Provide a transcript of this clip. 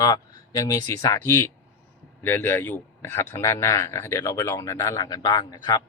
ก็ยังมีศีรษะที่ เหลือๆอยู่นะครับทางด้านหน้านะเดี๋ยวเราไปลองด้านหลังกันบ้างนะครับ